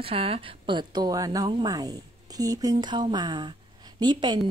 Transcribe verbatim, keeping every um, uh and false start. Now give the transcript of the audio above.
นะคะ เปิดตัวน้องใหม่ที่เพิ่งเข้ามา นี่เป็น